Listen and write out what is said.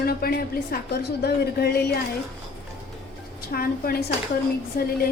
पूर्णपणे आपली साखरसुद्धा विरघळलेली आहे, छानपणे साखर मिक्स झालेली आहे.